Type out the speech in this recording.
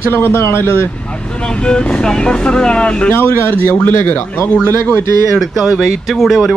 നമുക്ക് എന്താ കാണാനുള്ളത്? നമുക്ക് കംപ്രസർ കാണാനുണ്ട്. ഞാൻ ഒരു കാര്യം ചെയ്യാം, ഉള്ളിലേക്ക് വരാം. നമുക്ക് ഉള്ളിലേക്ക് പോയിട്ട് എടുക്കാം. വെയിറ്റ് കൂടിയ.